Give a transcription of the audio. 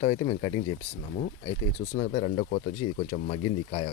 అయితే మేము కటింగ్ చేపిస్తున్నాము. అయితే చూస్తున్నారు కదా, రెండో కోత వచ్చి ఇది కొంచెం మగ్గింది కాయ.